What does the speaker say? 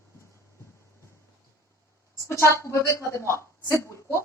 Спочатку ми викладемо цибульку.